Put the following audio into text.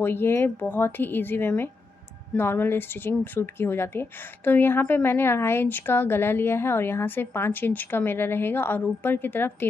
ये बहुत ही easy way में normal stitching suit की हो जाती है। तो यहाँ पे मैंने 2.5 इंच का गला लिया है और यहाँ से 5 इंच का मेरा रहेगा और ऊपर की तरफ 3।